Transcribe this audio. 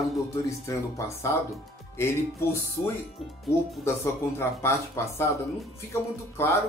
O Doutor Estranho do passado, ele possui o corpo da sua contraparte passada? Não fica muito claro.